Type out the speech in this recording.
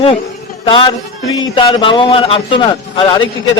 মুখ, তার স্ত্রী, তার বাবা মার আর্তনাদ, আর আরেকদিকে।